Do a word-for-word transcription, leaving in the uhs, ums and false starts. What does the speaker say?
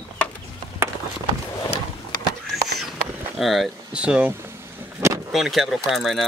Alright, so going to Capital Prime right now.